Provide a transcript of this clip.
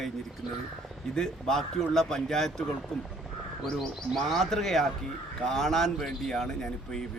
കഴിഞ്ഞിരിക്കുന്നത്. ഇത് ബാക്കിയുള്ള പഞ്ചായത്തുകൾക്കും ഒരു മാതൃകയാക്കി കാണാൻ വേണ്ടിയാണ് ഞാനിപ്പോൾ ഈ